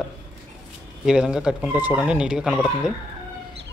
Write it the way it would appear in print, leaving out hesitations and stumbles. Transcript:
ఈ విధంగా కట్టుకుంటే చూడండి నీట్గా కనబడుతుంది.